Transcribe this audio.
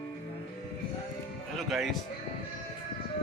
Hello guys.